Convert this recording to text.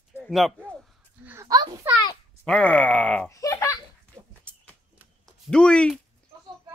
Nou. Opzij. Ah. Doei!